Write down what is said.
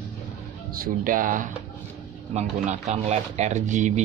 Sudah menggunakan LED RGB.